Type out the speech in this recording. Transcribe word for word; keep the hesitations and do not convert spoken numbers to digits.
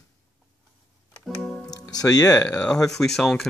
So yeah, hopefully someone can